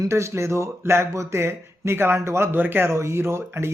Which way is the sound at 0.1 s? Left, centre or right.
Right.